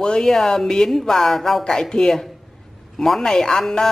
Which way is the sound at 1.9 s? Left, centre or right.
Centre.